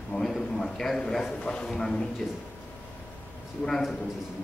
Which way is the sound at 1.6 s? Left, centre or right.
Centre.